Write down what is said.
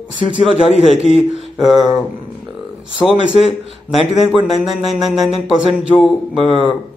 सिलसिला जारी है कि 100 में से 99.999999% जो।